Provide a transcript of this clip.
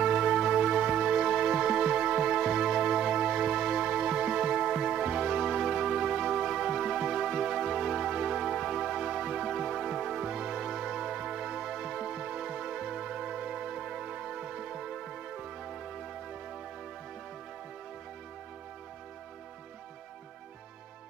(no speech)